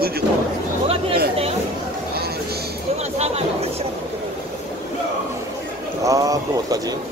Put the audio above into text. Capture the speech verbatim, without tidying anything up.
뭐가 필요하신데요? 이거는 사만 원. 아, 그럼 어떡하지?